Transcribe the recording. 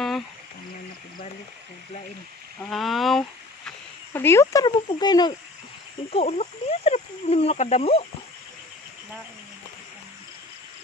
Tama na pagbalik, paglain. Aw. Kadiyo tara po kay na. Ikaw ulak diyo tara po nimo nakadamo. Lain na.